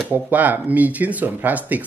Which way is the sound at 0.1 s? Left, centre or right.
Right.